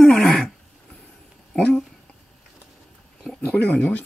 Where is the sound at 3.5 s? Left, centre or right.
Left.